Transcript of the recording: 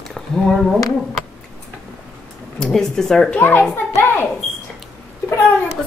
It's dessert time. Yeah, it's the best. You put it on your.